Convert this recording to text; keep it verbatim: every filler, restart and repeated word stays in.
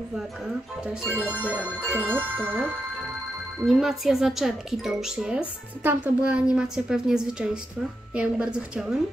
Uwaga, tutaj sobie odbieramy to, to. Animacja zaczepki to już jest. Tamta była animacja pewnie zwycięstwa. Ja ją bardzo chciałem.